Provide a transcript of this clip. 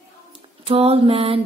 Tall man.